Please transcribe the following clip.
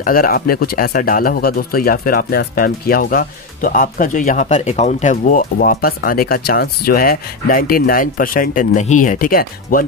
अगर आपने कुछ ऐसा डाला होगा दोस्तों या फिर आपने स्पैम किया होगा तो आपका जो यहाँ पर अकाउंट है वो वापस आने का चांस जो है 99% नहीं है, ठीक है, 1।